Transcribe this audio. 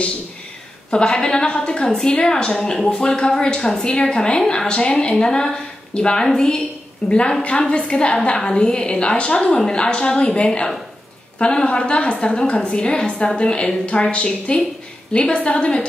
وشي. فبحب ان أنا أحط concealer عشان و full coverage concealer كمان، عشان ان أنا يبقى عندي blank canvas كده ابدا عليه ال eye shadow، وان ال eye shadow يبان قوي. فأنا النهارده هستخدم concealer، هستخدم ال Tarte Shape Tape. ليه بستخدم؟